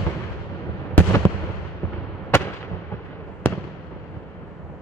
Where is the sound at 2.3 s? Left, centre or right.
Left.